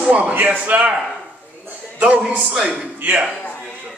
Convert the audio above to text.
Woman. Yes, sir. Though he slay me. Yeah.